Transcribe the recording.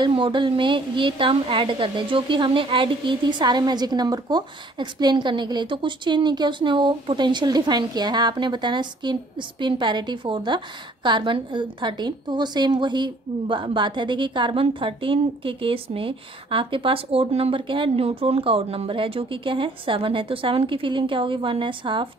Model में ये term add कर दें जो कि हमने ऐड की थी सारे मैजिक नंबर को एक्सप्लेन करने के लिए, तो कुछ चेंज नहीं किया उसने, वो पोटेंशियल डिफाइन किया है। आपने बताना spin parity for the carbon 13, तो वो सेम वही बात है। देखिए कार्बन 13 के केस में आपके पास ओड नंबर क्या है, न्यूट्रॉन का ओड नंबर है जो कि क्या है 7 है, तो 7 की फीलिंग क्या होगी, 1s half।